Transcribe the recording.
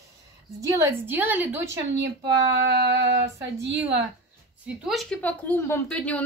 Сделать сделали, дочь мне посадила цветочки по клумбам. Сегодня у